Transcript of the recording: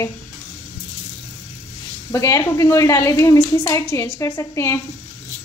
बगैर cooking oil डाले भी हम इसकी साइड चेंज कर सकते हैं।